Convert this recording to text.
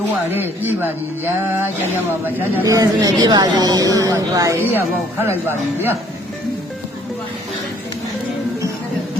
ဝလေးပြပါသည်ဗျာ။ကျမ်းကျမ်းပါပါချမ်းချမ်း ပြည့်စုံပြပါစေပါ အေးရဘောခတ်လိုက်ပါပြီဗျာ။